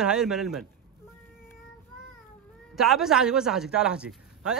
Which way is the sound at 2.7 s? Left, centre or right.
Centre.